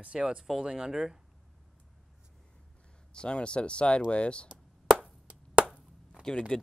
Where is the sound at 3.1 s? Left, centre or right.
Centre.